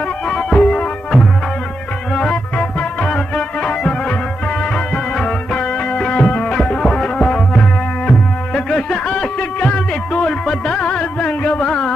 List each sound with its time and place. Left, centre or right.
0.3 s music: centre
2.5 s music: centre
5.2 s music: centre
10.2 s music: centre